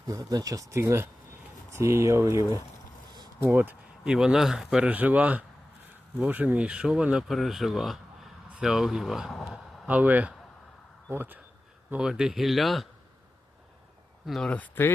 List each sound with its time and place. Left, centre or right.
0.1 s speech: right
0.8 s speech: right
3.4 s speech: right
4.0 s speech: centre
4.7 s speech: centre
9.8 s speech: right
11.9 s speech: centre
14.3 s speech: centre